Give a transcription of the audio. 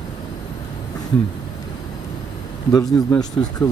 Даже не знаю, что и сказать.